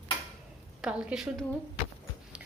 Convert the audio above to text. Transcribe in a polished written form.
কালকে শুধু।